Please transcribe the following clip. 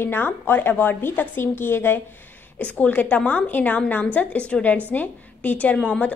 इनाम और अवार्ड भी तकसीम किए गए। स्कूल के तमाम इनाम नामजद स्टूडेंट्स ने टीचर मोहम्मद।